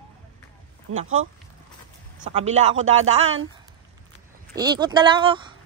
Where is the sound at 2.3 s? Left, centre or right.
Centre.